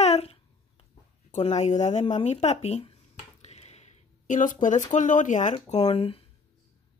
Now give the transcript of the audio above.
Con la ayuda de mami y papi. Y los puedes colorear con